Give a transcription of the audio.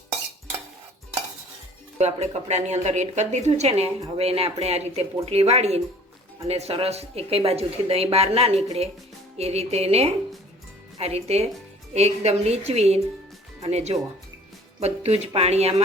આપણે કપડાની અંદર એડ કરી દીધું છે ને, હવે એને આપણે આ રીતે પોટલી વાળીને અને સરસ એકેય બાજુથી દહીં બહાર ના નીકળે એ રીતે એને આ રીતે એકદમ નીચવી અને જુઓ, બધું જ પાણી આમાં.